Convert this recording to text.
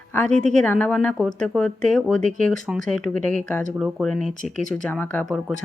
আর এদিকে রান্নাবান্না করতে করতে ওদিকে সংসারের টুকিটাকি কাজগুলো করে নিচ্ছি, কিছু জামা কাপড় গোছানো।